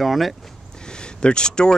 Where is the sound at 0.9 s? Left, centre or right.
Left.